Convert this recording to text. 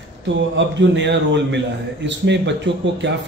तो अब जो नया रोल मिला है, इसमें बच्चों को क्या